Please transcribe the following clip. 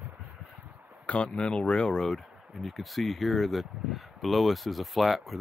Continental Railroad, and you can see here that below us is a flat where